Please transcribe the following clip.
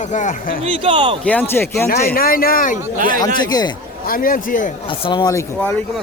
কে আনছে? কে আনছে? নাই নাই। কে আনছে? কে? আমি আনছি। আসসালামু আলাইকুম। ওয়ালাইকুম।